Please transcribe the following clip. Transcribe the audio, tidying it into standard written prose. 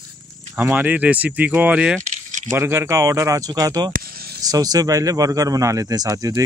हमारी रेसिपी को। और ये बर्गर का ऑर्डर आ चुका है, तो सबसे पहले बर्गर बना लेते हैं साथियों।